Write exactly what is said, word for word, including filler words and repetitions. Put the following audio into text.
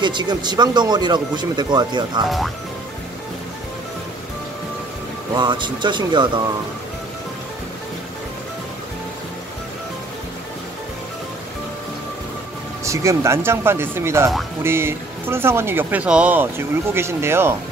이게 지금 지방 덩어리라고 보시면 될 것 같아요, 다. 와, 진짜 신기하다. 지금 난장판 됐습니다. 우리 푸른상어님 옆에서 지금 울고 계신데요.